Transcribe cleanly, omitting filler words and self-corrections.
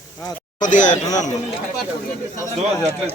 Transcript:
కొద్దిగా ఎట్టున్నాను.